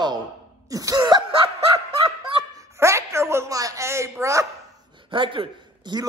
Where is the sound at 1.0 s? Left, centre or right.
Right.